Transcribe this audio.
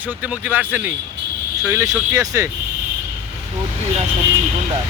শক্তি মুক্তি বাড়ছে নি? শরীরে শক্তি আছে? সবজি না সবজি কোনটা?